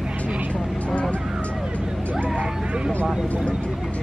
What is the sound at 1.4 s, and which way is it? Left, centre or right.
Music, left.